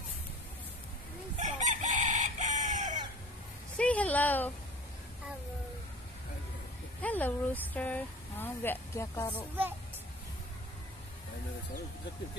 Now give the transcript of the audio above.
Say hello. Hello. Hello, rooster. Ah, biya karo. Wet.